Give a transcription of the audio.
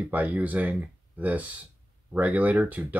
By using this regulator to